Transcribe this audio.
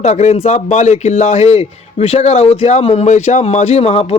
ठाकरेंचा बालेकिल्ला आहे. विशाखा राऊत या मुंबईच्या माजी महापौर.